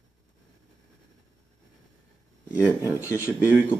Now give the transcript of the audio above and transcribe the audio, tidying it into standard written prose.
Yep, here, kiss your baby.